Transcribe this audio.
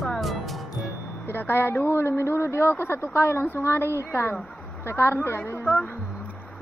Tidak kayak dulu mi, dulu di Oko satu kali langsung ada ikan. Iya. Sekarang tidak. Itu toh.